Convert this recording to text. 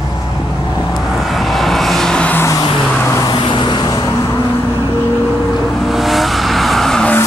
(no speech)